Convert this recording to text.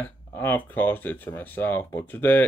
I've caused it to myself, but today